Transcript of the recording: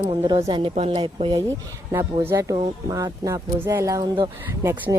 ముందు రోజు అన్ని పనులు అయిపోయాయి. నా పూజ ఎలా ఉందో నెక్స్ట్.